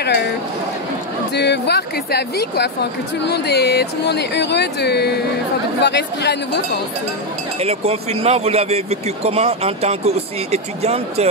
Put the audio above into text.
De voir que ça vit, quoi, enfin, que tout le monde est heureux de pouvoir respirer à nouveau. Enfin, Et le confinement, vous l'avez vécu comment en tant que aussi étudiante?